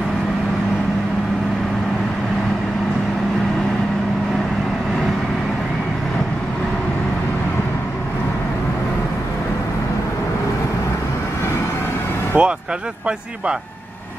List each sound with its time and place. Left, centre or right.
12.3 s vehicle: right